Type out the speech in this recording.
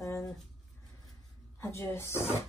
And I just